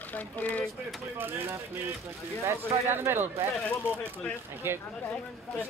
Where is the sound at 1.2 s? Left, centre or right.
Right.